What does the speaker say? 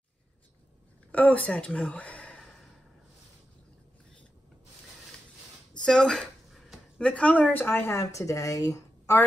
Oh, Satchmo. So the colors I have today are